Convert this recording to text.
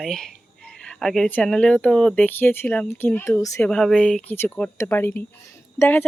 আগের চ্যানেলেও তো দেখিয়েছিলাম, কিন্তু সেভাবে কিছু করতে পারিনি। দেখা যাক।